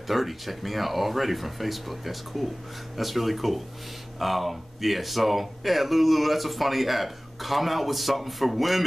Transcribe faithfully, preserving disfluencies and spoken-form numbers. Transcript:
thirty check me out already from Facebook. That's cool. That's really cool. Um, yeah, so, yeah, Lulu, that's a funny app. Come out with something for women.